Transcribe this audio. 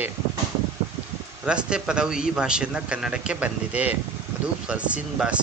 ರಸ್ತೆ ಪದವು ಈ ಭಾಷೆಯಿಂದ ಕನ್ನಡಕ್ಕೆ ಬಂದಿದೆ. ಅದು ಪರ್ಷಿಯನ್ ಭಾಷೆ.